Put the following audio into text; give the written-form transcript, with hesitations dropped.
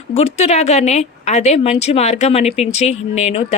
గుర్తురాగానే అదే మంచి మార్గం అనిపించి నేను.